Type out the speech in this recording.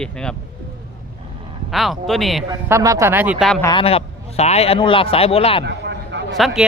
นะครับ อ้าวตัวนี้สำหรับท่านไหนที่ตามหานะครับ สายอนุรักษ์สายโบราณ สังเกต